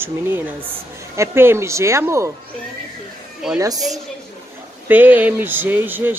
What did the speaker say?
Meninas. É PMG, amor? PMG. Olha só. PMG e GG.